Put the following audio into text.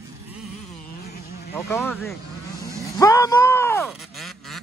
Olha o Cauãzinho. Vamos!